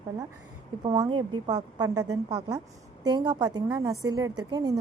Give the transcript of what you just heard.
பண்ணலாம். இப்போ வாங்க எப்படி பண்ணுறதுன்னு பார்க்கலாம். தேங்காய் பார்த்திங்கன்னா நான் சில்லு எடுத்திருக்கேன். இந்த